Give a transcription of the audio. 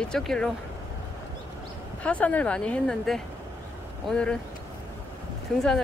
이쪽 길로 하산을 많이 했는데 오늘은 등산을.